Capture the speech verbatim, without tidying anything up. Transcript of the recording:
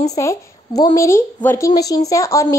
हैं वो मेरी वर्किंग मशीन्स हैं और।